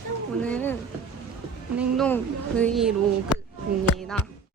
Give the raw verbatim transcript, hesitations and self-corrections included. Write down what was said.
오늘은 은행동 브이로그입니다.